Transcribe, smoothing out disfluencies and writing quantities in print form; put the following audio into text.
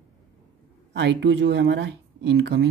I2 जो है हमारा इनकमिंग।